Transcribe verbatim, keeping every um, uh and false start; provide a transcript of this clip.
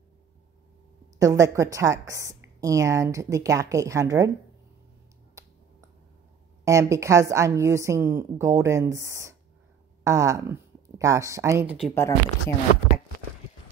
The Liquitex and the G A C eight hundred. And because I'm using Golden's, um, gosh, I need to do better on the camera. I,